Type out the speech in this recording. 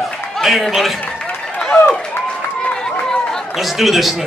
Hey, everybody. Let's do this thing.